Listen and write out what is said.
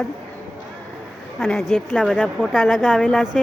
અને જેટલા બધા ફોટા લગાવેલા છે.